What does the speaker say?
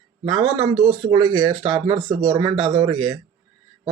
ನಾವು ನಮ್ಮ ದೋಸ್ತುಗಳಿಗೆ, staff nurse government ಆದವ್ರಿಗೆ.